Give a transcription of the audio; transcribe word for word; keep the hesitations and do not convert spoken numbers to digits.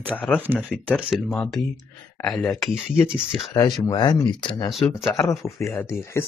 تعرفنا في الدرس الماضي على كيفية استخراج معامل التناسب. نتعرف في هذه الحصة.